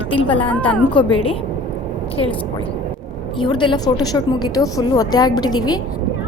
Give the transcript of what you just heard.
ಇಲ್ವಲ್ಲ ಅಂತ ಅನ್ಕೋಬೇಡಿ, ಕೇಳಿಸ್ಕೊಳ್ಳಿ. ಇವ್ರದ್ದೆಲ್ಲ ಫೋಟೋಶೂಟ್ ಮುಗೀತು, ಫುಲ್ ಒದ್ದೆ ಆಗಿಬಿಟ್ಟಿದ್ದೀವಿ.